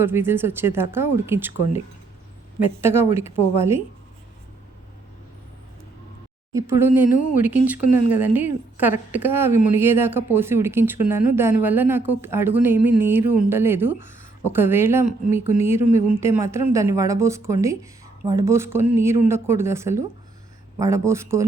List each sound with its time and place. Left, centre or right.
0.0 s speech: centre
2.8 s speech: centre
6.5 s speech: centre
7.0 s speech: left
7.3 s a woman's voice: centre
7.8 s speech: left
8.1 s a woman's voice: centre